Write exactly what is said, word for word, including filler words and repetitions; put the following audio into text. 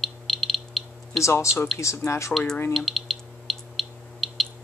Is also a piece of natural uranium.